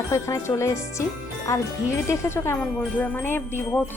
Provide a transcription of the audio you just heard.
দেখো এখানে চলে এসেছি। আর ভিড় দেখেছো কেমন বন্ধুরা, মানে বিভৎস।